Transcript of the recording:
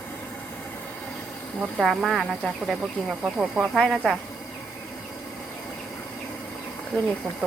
งดดราม่านะจ๊ะผู้ใดบ่กินก็ขอโทษขออภัยนะจ๊ะ คืนนี้ฝนตก